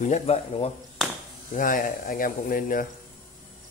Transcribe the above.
Thứ nhất vậy đúng không? Thứ hai, anh em cũng nên.